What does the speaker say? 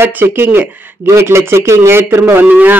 Checking கேட்ல checking, திரும்ப வந்தீங்க.